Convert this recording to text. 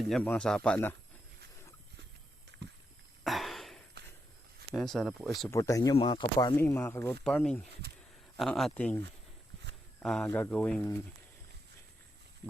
Niya mga sapa na. Ayan, sana po ay suportahin nyo mga ka-farming, mga ka-goat farming, ang ating gagawing.